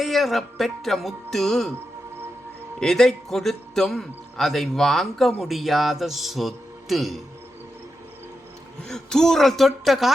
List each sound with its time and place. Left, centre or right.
0.0 s a man's voice: centre
2.8 s a man's voice: centre
8.8 s a man's voice: centre